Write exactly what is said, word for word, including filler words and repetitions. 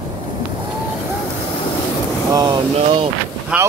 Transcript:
Oh no. How